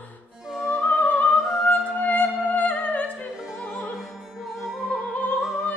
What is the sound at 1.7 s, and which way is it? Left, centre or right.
Music, left.